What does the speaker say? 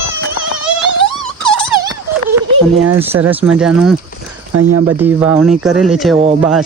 અને આ સરસ મજાનું અહીંયા બધી વાવણી કરેલી છે, ઓબા.